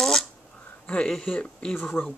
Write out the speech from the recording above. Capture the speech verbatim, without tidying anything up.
It hit Evil Robot.